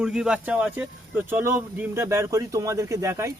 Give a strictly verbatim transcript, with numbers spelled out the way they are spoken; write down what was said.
মুরগির বাচ্চাও আছে। তো চলো ডিমটা বের করি, তোমাদেরকে দেখাই।